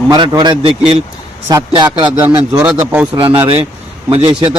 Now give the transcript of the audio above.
मराठवाड्यात देखील 7 ते 11 दरम्यान जोराचा पाऊस राहणार आहे. म्हणजे शेतात.